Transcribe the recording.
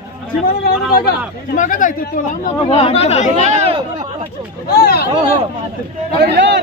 चिमा का जायचं तो लांब.